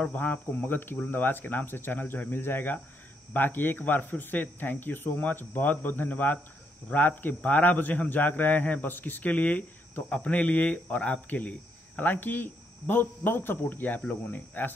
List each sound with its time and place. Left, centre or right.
0.0 s speech: centre